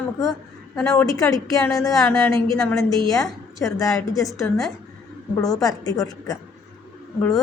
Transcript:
നമുക്ക് അങ്ങനെ ഓടി കളിക്കുകയാണെന്ന് കാണുകയാണെങ്കിൽ നമ്മൾ എന്ത് ചെയ്യുക, ചെറുതായിട്ട് ജസ്റ്റ് ഒന്ന് ഗ്ലൂ പരത്തി കൊടുക്കുക. ഗ്ലൂ.